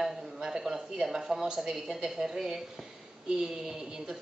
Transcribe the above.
Más reconocidas, más famosas de Vicente Ferrer, y entonces.